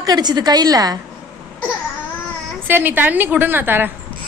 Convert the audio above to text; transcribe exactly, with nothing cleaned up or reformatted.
கடிச்சது கையில. சரி, நீ தண்ணி குடு, நான் தரேன்.